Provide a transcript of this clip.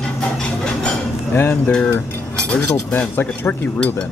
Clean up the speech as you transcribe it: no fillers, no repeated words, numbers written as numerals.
And their original bend. It's like a turkey Reuben.